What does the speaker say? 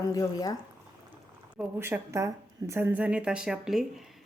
घेऊया. बघू शकता, झणझणीत अशी आपली.